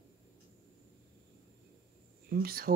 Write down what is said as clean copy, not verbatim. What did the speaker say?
I'm just